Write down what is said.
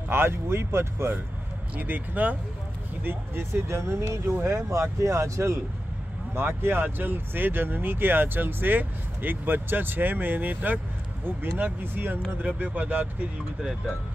आज वही पथ पर ये देखना कि जैसे जननी जो है माँ के आंचल से, जननी के आंचल से एक बच्चा 6 महीने तक वो बिना किसी अन्न द्रव्य पदार्थ के जीवित रहता है।